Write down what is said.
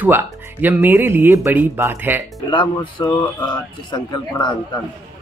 हुआ, यह मेरे लिए बड़ी बात है। क्रीडा महोत्सवची संकल्पना आणताना.